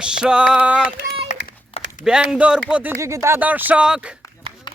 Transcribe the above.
দর্শক, ব্যাং দৌড় প্রতিযোগিতা দর্শক।